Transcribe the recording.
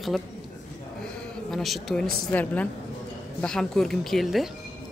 Qilib mana shu to'yni sizlar bilan baham ko'rgim keldi.